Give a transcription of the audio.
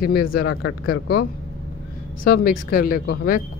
मिर्च ज़रा कट कर को सब मिक्स कर ले को हमें।